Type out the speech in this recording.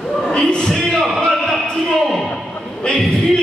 Hissez la voile d'Artimon et.